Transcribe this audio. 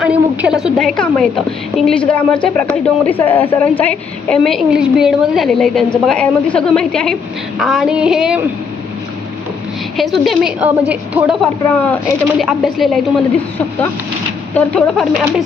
आणि मुख्यला सुद्धा हे कामं येतं. इंग्लिश ग्रामरचं आहे, प्रकाश डोंगरे सरांचं आहे. MA English B.Ed.मध्ये झालेलं आहे त्यांचं. बघा, यामध्ये सगळं माहिती आहे. आणि हे हे सुद्धा मी म्हणजे थोडंफार याच्यामध्ये अभ्यासलेलं आहे, तुम्हाला दिसू शकतं. तर थोडंफार मी अभ्यास.